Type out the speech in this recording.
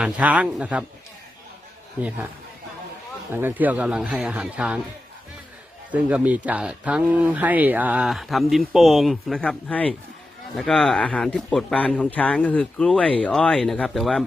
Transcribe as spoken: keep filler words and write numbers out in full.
หารช้างนะครับ นี่ฮะ นักท่องเที่ยวกำลังให้อาหารช้าง ซึ่งก็มีจากทั้งให้อ่าทำดินโป่งนะครับ ให้ แล้วก็อาหารที่โปรดปรานของช้างก็คือกล้วยอ้อยนะครับ แต่ว่า